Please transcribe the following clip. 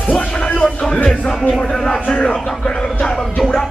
One man alone come. Les amoureux de la nature.